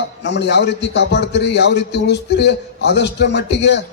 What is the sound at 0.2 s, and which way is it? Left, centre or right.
A man's voice, left.